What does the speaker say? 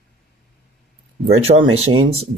Virtual machines,